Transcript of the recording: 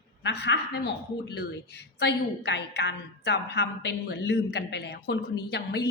นะคะแม่หมอพูดเลย จะอยู่ไกลกันจะทำเป็นเหมือนลืมกันไปแล้ว คนคนนี้ยังไม่